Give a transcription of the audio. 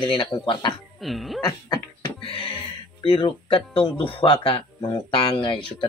Dili na akong kwarta. Pero katong duha ka mangutangay syuta.